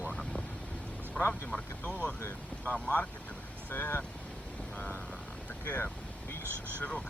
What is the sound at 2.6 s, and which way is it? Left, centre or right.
Speech, left.